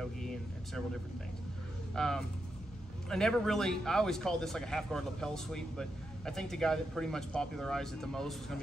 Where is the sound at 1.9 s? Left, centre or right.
Centre.